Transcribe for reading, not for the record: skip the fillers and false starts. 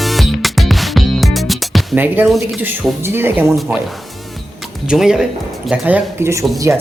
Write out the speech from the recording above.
ম্যাগিটার মধ্যে কিছু সবজি দিলে কেমন হয়, জমে যাবে। দেখা যাক কিছু সবজি আছে।